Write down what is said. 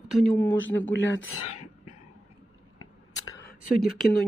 Вот в нем можно гулять. Сегодня в кино.